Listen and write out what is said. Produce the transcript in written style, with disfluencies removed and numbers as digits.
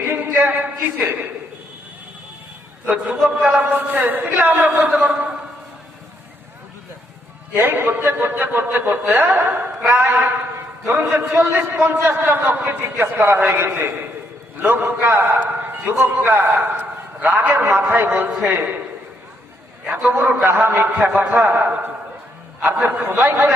বিল্ডিংটা কিসের? তো যুবক কালা বলছে, এগুলো আমরা বলতে পারবো। এই করতে করতে করতে করতে প্রায় ধরুন যে 40-50টা লোককে জিজ্ঞেস করা হয়ে গেছে। লোকটা, যুবকটা রাগের মাথায় বলছে, এত বড় ডাহা মিথ্যা কথা আপনি খোদাই করে।